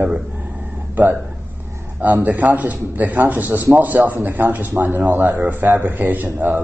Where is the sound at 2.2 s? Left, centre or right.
Right.